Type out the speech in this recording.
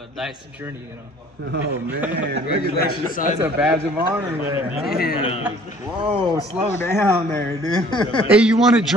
Nice journey, you know. Oh man, look at that. That's a badge of honor there. Damn. Whoa, slow down there, dude. Hey, you want to